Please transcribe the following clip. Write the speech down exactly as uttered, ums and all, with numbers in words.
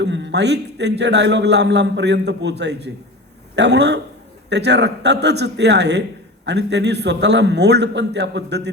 Mic त्यांचे dialogue लांब लांबपर्यंत पोचायचे. त्यामुळं त्याच्या रक्तातच ते आहे आणि त्यांनी स्वतःला मोल्ड पण त्या पद्धतीने.